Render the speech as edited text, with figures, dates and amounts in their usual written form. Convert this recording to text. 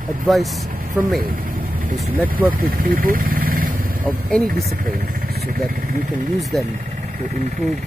Advice from me is to network with people of any discipline so that you can use them to improve.